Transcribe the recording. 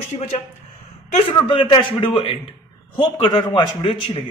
नहीं बचा। तो इस नोट पर करते हैं आज video and. Hope करता हूँ आज की वीडियो अच्छी लगी।